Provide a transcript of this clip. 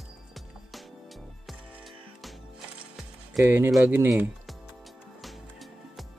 Oke, ini lagi nih.